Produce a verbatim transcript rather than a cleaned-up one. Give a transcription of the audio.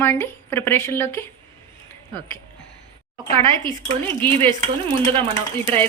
అండి ప్రిపరేషన్లోకి. ఓకే, ఒక కడాయి తీసుకొని గీ వేసుకొని ముందుగా మనం ఈ డ్రై.